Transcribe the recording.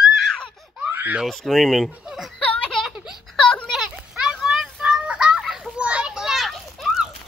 No screaming. Oh man, I'm going for.